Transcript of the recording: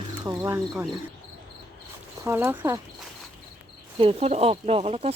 ขอวางก่อนนะ พอแล้วค่ะ เห็นเขาออกดอกแล้วก็